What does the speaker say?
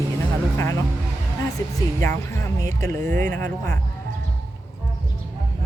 นะคะ ลูกค้าเนาะ54 ยาว 5 เมตรกันเลยนะคะ ลูกค้า